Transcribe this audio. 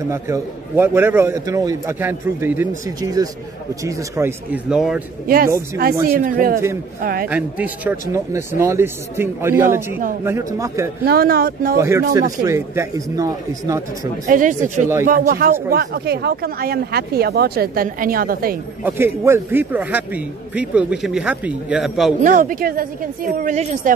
Whatever, I don't know, I can't prove that you didn't see Jesus, but Jesus Christ is Lord. Yes, he loves you, he wants you to I see him in real life. come to him. All right. And this church and nothingness and all this thing, ideology, No. I'm not here to mock it. No. no But here to set it mocking. straight, that is not, it's not the truth. It is the truth. But lie. And Jesus Christ is the truth. how come I am happy about it than any other thing? Okay, well, people are happy. People, we can be happy about. No, because as you can see, all religions, they're